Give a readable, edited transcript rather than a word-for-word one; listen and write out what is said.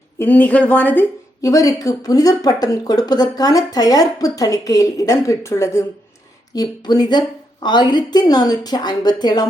இந்நிகழ்வானது இவருக்கு புனிதர் பட்டம் கொடுப்பதற்கான தயாரிப்பு தணிக்கையில் இடம்பெற்றுள்ளது. இப்புனிதர் 1457ஆம்.